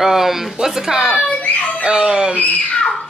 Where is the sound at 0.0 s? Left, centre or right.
Centre.